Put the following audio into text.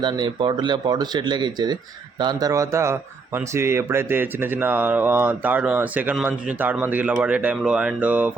దాన్ని పౌడర్ స్టేట్లోకి ఇచ్చేది. దాని తర్వాత మనిషి ఎప్పుడైతే చిన్న చిన్న సెకండ్ మంత్ నుంచి థర్డ్ మంత్కి ఇలా పడే టైంలో అండ్.